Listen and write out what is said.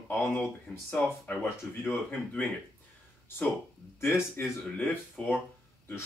Arnold himself. I watched a video of him doing it. So this is a lift for the